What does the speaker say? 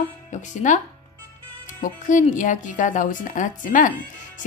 역시나 뭐 큰 이야기가 나오진 않았지만.